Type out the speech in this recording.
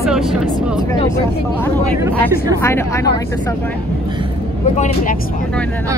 So stressful. It's very stressful. I don't like the next one. I don't like the subway. We're going to the next one. We're going to the next.